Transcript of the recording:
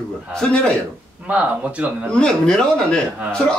それ狙いやろ。まあもちろんね。ね、狙わなね。それは。